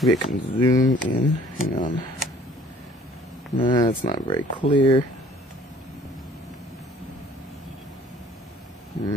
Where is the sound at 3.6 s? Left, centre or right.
Centre.